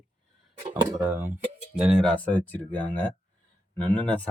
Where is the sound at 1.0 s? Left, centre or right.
Centre.